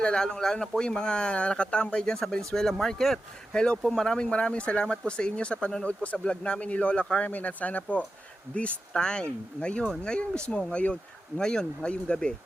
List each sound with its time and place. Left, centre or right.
0.0 s speech: centre
8.9 s speech: centre